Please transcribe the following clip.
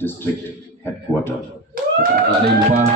District Headquarter. Kata ka la dei lypa.